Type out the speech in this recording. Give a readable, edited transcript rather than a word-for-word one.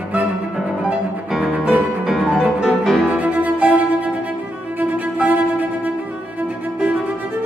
(no speech)